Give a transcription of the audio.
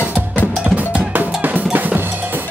(no speech)